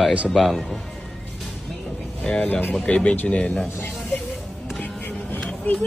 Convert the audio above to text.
Sa bangko. Kaya lang, magkaiba yung tsinelas.